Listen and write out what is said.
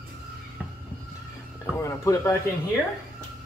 And we're gonna put it back in here.